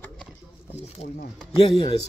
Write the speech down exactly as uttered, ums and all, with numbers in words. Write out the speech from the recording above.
Number forty-nine. Yeah, yeah. It's